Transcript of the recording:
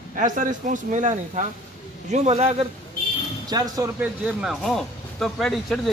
ऐसा रिस्पॉन्स मिला नहीं था। यूं बोला अगर 400 रुपये जेब में हो तो पैड़ी चढ़।